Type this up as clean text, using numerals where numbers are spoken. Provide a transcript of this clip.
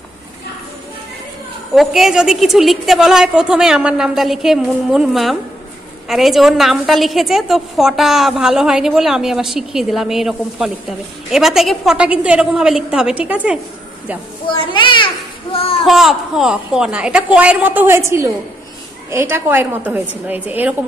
ওকে যদি কিছু লিখতে বলা হয় প্রথমে আমার নামটা লিখে মুনমুন মাম। আর এই যে ওর নামটা লিখেছে, তো ফটা ভালো হয়নি বলে আমি আবার শিখিয়ে দিলাম এরকম ফ লিখতে হবে। এবার থেকে ফটা কিন্তু এরকম ভাবে লিখতে হবে, ঠিক আছে? যাও। ফ ফ ক না, এটা কয়ের মতো হয়েছিল, এটা কয়ের মতো হয়েছিল, এই যে এরকম।